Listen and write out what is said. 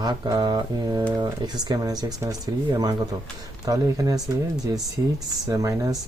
ভাগ x square minus x minus three এর মান কত? তাহলে এখানে আছে যে সিক্স মাইনাস।